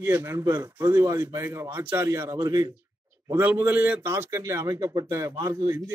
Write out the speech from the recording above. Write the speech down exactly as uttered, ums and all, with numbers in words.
நண்பர் பிரதிவாதி பயங்கரம் ஆச்சாரியார் அவர்கள் முதல் முதலிலே தாஷ்கண்டிலே அமைக்கப்பட்ட மார்க்சிஸ்ட் இந்திய.